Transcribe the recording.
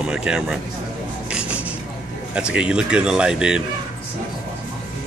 My camera. That's okay. You look good in the light, dude.